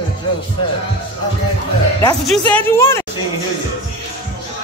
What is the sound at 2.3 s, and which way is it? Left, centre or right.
Speech, centre.